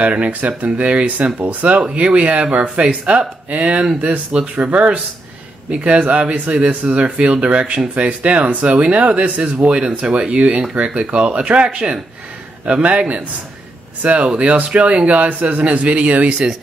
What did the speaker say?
Pattern, except in very simple. So here we have our face up, and this looks reverse because obviously this is our field direction face down. So we know this is voidance, or what you incorrectly call attraction of magnets. So the Australian guy says in his video, he says,